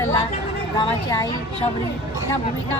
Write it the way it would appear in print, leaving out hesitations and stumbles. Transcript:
रामाची आई शबरी या भूमिका.